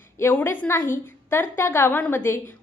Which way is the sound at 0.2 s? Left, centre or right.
Left.